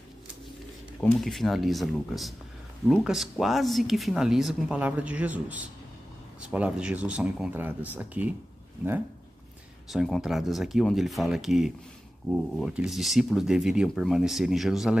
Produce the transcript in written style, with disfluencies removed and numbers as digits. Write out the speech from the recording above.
Como que finaliza Lucas? Lucas quase que finaliza com palavra de Jesus. As palavras de Jesus são encontradas aqui, né? São encontradas aqui, onde ele fala que aqueles discípulos deveriam permanecer em Jerusalém.